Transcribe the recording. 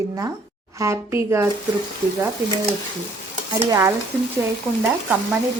హ్యాపీగా తృప్తిగా తినేయవచ్చు. మరి ఆలస్యం చేయకుండా కమ్మని.